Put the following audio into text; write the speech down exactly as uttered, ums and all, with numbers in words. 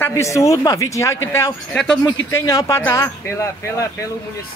Absurdo, mano. vinte reais, trinta reais. Não é todo mundo que tem não pra dar. Pela, pela, pelo município.